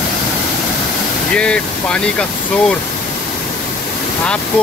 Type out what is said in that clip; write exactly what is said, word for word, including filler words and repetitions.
ये पानी का शोर आपको।